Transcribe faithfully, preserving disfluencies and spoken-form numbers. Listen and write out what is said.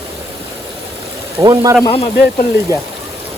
હું ને મારા મામા બે પલ્લી ગયા.